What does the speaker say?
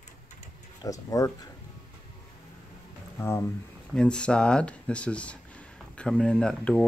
Doesn't work. Inside, this is coming in that door.